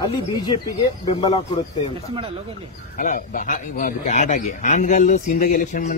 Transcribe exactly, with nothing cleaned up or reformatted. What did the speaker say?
ಅಲ್ಲಿ ಬಿಜೆಪಿಗೆ ಬೆಂಬಲ ಕೊಡುತ್ತೆ ಅಂತ. ಅಲ್ಲ, ಬ- ಹಾ- ಅದಕ್ಕೆ ಆಡ್ ಆಗಿ ಹಾನಗಲ್ ಸಿಂದಗಿ ಎಲೆಕ್ಷನ್.